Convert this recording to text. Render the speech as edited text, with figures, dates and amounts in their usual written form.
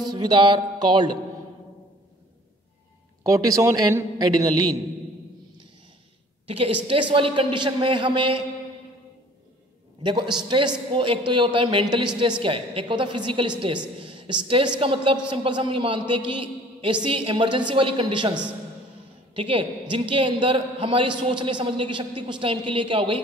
With are called cortisone and adrenaline. ठीक है, stress वाली कंडीशन में हमें देखो, स्ट्रेस को एक तो ये होता है मेंटली स्ट्रेस क्या है, एक होता है physical stress. Stress का मतलब सिंपल सा हम ये मानते हैं कि ऐसी इमरजेंसी वाली कंडीशंस, ठीक है, जिनके अंदर हमारी सोचने समझने की शक्ति कुछ टाइम के लिए क्या हो गई।